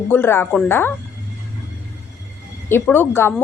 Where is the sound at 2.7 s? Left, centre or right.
Centre.